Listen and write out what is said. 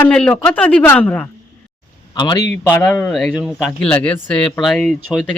গ্রামের লোক কত দিবা আমরা? আমারই পাড়ার একজন কাকি লাগে, সে প্রায় 6 থেকে